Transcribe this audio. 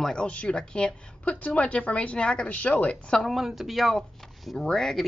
Like, oh shoot, I can't put too much information here. I got to show it. So I don't want it to be all raggedy.